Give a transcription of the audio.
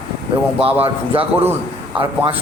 এবং বাবার পূজা করুন। আর 5।